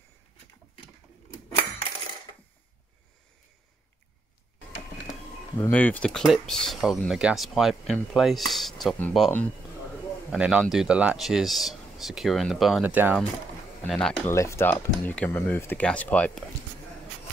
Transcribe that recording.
Remove the clips holding the gas pipe in place, top and bottom, and then undo the latches, securing the burner down, and then that can lift up and you can remove the gas pipe.